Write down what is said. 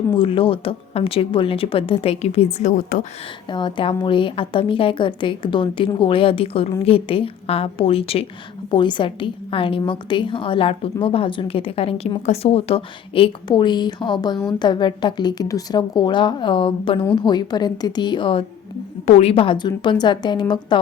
मुरलं होतं. आमची एक बोलण्याची पद्धत आहे की भिजलं होतं. त्यामुळे आता मी काय करते, एक 2-3 गोळे आधी करून घेते पोळीसाठी आणि मग ते लाटून मग भाजून घेते. कारण की मग कसं होतं, एक पोळी बनवून तव्यात टाकली की दुसरा गोळा बनवून होईपर्यंत ती पोळी भाजून पण जाते आणि मग.